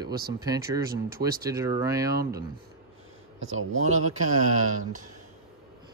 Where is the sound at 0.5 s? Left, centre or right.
Centre.